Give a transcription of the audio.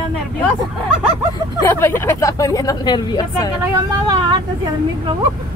Nerviosa. Ya me está poniendo nerviosa. Yo pensé que lo íbamos a bajar, decía el microbús.